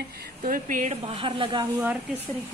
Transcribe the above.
तो ये पेड़ बाहर लगा हुआ और किस तरीके।